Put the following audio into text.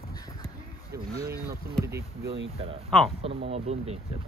でも入院のつもりで病院行ったら、そのまま分娩してた。